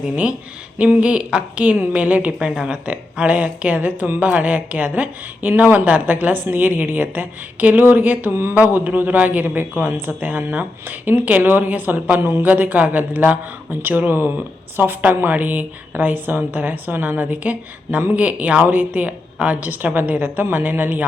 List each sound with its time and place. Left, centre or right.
0.8 s a woman's voice: centre; by 8.5 s right
8.5 s speech: right
12.2 s speech: right
12.5 s speech: right